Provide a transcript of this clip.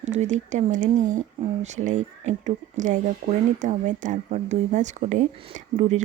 দুই দিকটা মেলে নিয়ে সেলাই একটু জায়গা করে নিতে হবে। তারপর দুই ভাঁজ করে ডুরির।